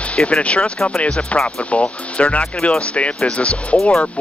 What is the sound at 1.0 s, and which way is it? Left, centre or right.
Speech, left.